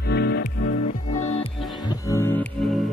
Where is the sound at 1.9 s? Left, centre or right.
Centre.